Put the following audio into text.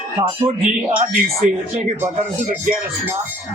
ઠાકોરજી આ દિવસે, એટલે કે ભાદરવા સુદ અગિયારસના.